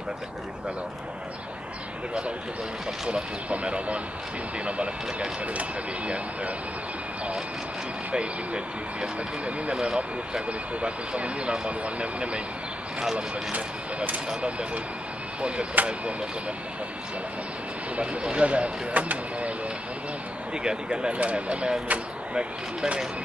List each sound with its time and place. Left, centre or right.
3.1 s speech: right
8.1 s speech: right
13.5 s speech: right
15.7 s speech: right
17.9 s speech: right
20.5 s speech: right
21.2 s speech: right